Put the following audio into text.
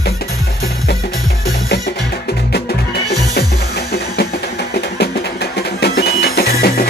(no speech)